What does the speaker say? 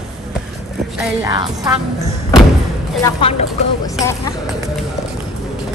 Đây là khoang động cơ của xe.